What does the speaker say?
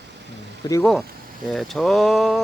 그리고 저.